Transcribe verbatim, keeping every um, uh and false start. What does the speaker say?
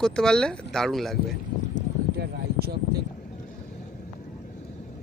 করতে পারলে দারুণ লাগবে। এটা রায়চক থেকে।